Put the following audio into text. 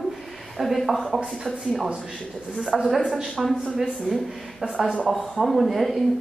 Wird auch Oxytocin ausgeschüttet. Es ist also ganz, ganz spannend zu wissen, dass also auch hormonell in